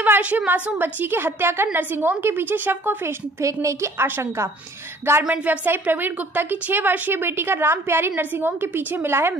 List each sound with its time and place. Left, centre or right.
0.0 s a sound: right
0.5 s a woman's voice: right
3.4 s a woman's voice: right
5.3 s a woman's voice: right